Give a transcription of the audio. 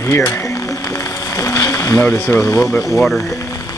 Here, I noticed there was a little bit of water.